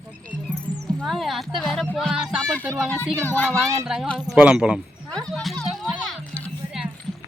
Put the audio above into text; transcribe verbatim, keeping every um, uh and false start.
வாங்க, அத்தை வேற போகலாம், சாப்பாடு தருவாங்க, சீக்கிரம் போகலாம் வாங்கன்றாங்க. வாங்க. போகலாம் போகலாம்.